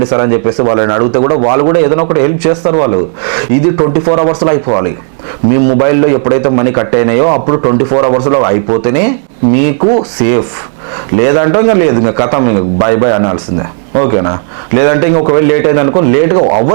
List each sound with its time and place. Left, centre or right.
0.0 s speech: centre
11.2 s speech: centre